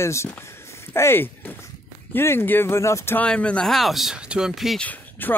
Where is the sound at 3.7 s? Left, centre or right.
Centre.